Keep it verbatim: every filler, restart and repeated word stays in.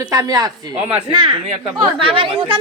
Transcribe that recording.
আমি আছি। ও মাসি, তুমি একটা বুঝতে ওর বাবার ইনকাম।